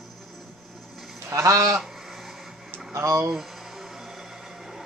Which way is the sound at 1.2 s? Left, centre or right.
Right.